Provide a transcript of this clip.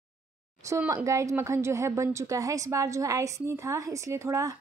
So guys मक्खन जो है बन चुका है। इस बार जो है आइस नहीं था इसलिए थोड़ा।